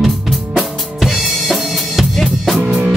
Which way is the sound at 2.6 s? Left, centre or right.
Centre.